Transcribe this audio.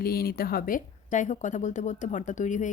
মিলিয়ে নিতে হবে। যাই হোক, কথা বলতে বলতে ভর্তা তৈরি হয়ে।